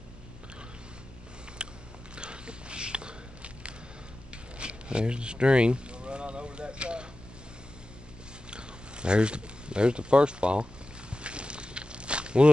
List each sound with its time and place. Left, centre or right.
1.6 s biting: right
2.1 s a sound: right
8.5 s biting: right